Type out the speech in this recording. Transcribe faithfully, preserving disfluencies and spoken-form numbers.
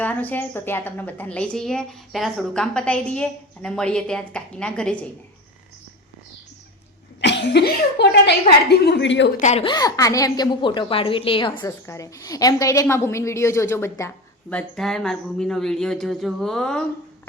જવાનું છે, તો ત્યાં તમને બધાને લઈ જઈએ. પહેલાં થોડું કામ પતાવી દઈએ અને મળીએ ત્યાં કાકીના ઘરે જઈને. ફોટો નહીં પાડતી, હું વિડીયો ઉતારું. આને એમ કે હું ફોટો પાડું એટલે એ હસસ કરે. એમ કહી દે કે મારા ભૂમિનો વિડીયો જોજો બધા. બધાએ મારા ભૂમિનો વિડીયો જોજો હો.